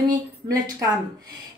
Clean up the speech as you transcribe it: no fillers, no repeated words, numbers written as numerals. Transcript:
Mleczkami.